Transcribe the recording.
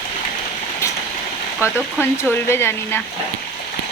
কতক্ষণ চলবে জানি না।